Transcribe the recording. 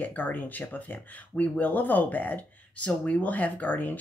Get guardianship of him. We will of Obed, so we will have guardianship.